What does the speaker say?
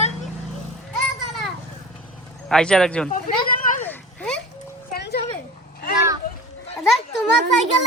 আইসার একজন। তোমার সাইকেল।